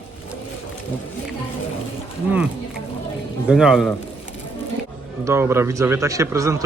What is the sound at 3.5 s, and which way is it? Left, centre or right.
Speech, centre.